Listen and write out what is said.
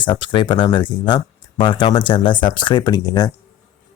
Subscribe பண்ணாமல் இருக்கீங்கன்னா மறக்காமல் சேனலை சப்ஸ்கிரைப் பண்ணிக்கோங்க.